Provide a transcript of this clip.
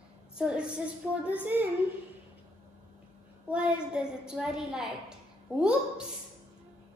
So let's just pour this in. What is this? It's very light. Whoops!